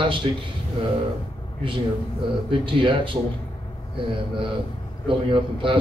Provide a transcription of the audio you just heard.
Plastic, using a big T axle and building it up in plastic.